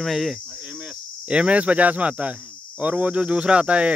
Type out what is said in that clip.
में ये MS 50 में आता है। और वो जो दूसरा आता है।